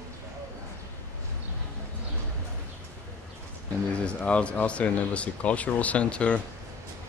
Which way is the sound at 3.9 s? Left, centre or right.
Centre.